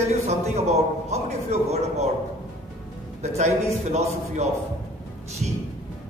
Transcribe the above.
Tell you something about, how many of you have heard about the Chinese philosophy of Qi?